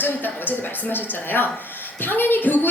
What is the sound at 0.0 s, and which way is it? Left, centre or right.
Speech, left.